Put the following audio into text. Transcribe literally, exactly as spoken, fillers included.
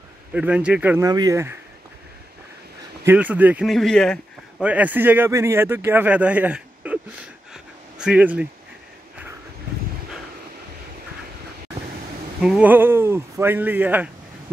Adventure करना भी है, हिल्स देखनी भी है, और ऐसी जगह पे नहीं है तो क्या फ़ायदा है यार, सीरियसली। वो फाइनली यार।